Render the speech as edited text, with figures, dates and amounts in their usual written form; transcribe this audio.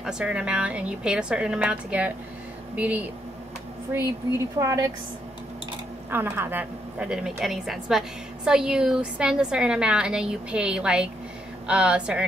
A certain amount and you paid a certain amount to get free beauty products. I don't know how that didn't make any sense, but so you spend a certain amount and then you pay like a certain